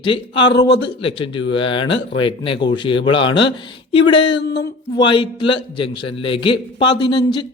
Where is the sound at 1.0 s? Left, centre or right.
Left.